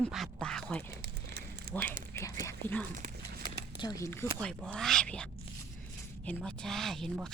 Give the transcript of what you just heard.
ผาดตาข่อย โอ้ย เพีย เพีย พี่น้อง เจ้าเห็นคือข่อยบ่ เพีย เห็นบ่จ้า เห็นบ่